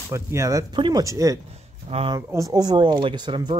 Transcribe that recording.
But yeah, that's pretty much it. Overall, like I said, I'm very